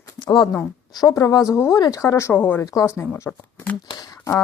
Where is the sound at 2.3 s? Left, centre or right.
Left.